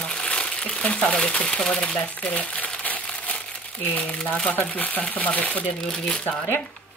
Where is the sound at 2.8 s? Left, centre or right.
Left.